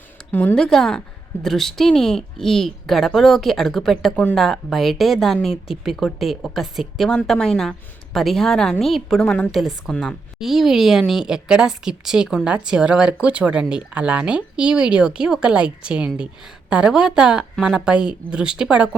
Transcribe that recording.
ముందుగా దృష్టిని ఈ గడపలోకి అడుగుపెట్టకుండా బయటే దాన్ని తిప్పికొట్టే ఒక శక్తివంతమైన పరిహారాన్ని ఇప్పుడు మనం తెలుసుకుందాం. ఈ వీడియోని ఎక్కడా స్కిప్ చేయకుండా చివరి వరకు చూడండి. అలానే ఈ వీడియోకి ఒక లైక్ చేయండి. తర్వాత మనపై దృష్టి పడకుండా.